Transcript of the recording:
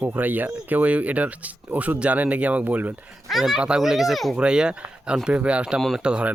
কোকড়াইয়া। কেউ এটার ওষুধ জানেন নাকি আমাকে বলবেন। এখন পাতাগুলো গেছে কোকড়াইয়া, এখন পেঁপে আর তেমন একটা ধরে।